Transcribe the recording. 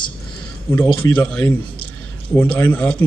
Und auch wieder ein. Und ein Atem.